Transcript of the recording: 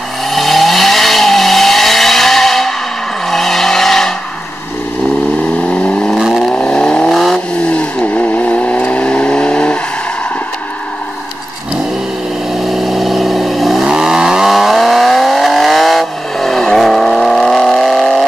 (no speech)